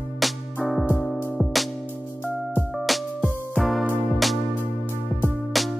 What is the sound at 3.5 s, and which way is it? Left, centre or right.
Music, centre.